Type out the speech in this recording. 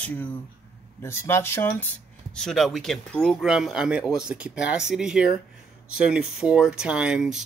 To the SmartShunt so that we can program, I mean, what's the capacity here? 74 times